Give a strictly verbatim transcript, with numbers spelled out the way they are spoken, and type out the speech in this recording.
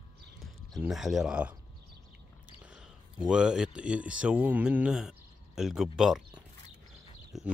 النحل يرعاه، ويسوون منه القبار.